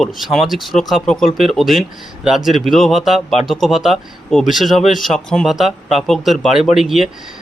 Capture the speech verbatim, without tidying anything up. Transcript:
সামাজিক সুরক্ষা প্রকল্পের অধীন রাজ্যের বিধবা ভাতা, বার্ধক্য ভাতা ও বিশেষভাবে সক্ষম ভাতা প্রাপকদের বাড়ি বাড়ি গিয়ে।